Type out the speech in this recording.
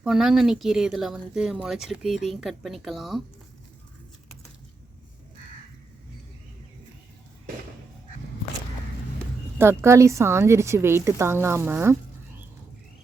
பொன்னாங்கண்ணி கீரை இதில் வந்து முளைச்சிருக்கு, இதையும் கட் பண்ணிக்கலாம். தக்காளி சாஞ்சிருச்சு வெயிட்டு தாங்காமல்.